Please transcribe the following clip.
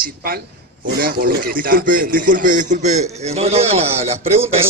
Hola, por lo que disculpe, disculpe, disculpe. En realidad las preguntas.